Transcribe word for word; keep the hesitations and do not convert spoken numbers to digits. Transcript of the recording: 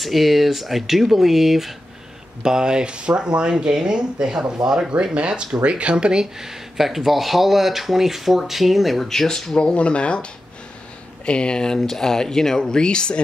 Is, I do believe, by Frontline Gaming. They have a lot of great mats, great company. In fact, Valhalla twenty fourteen, they were just rolling them out. And, uh, you know, Reese and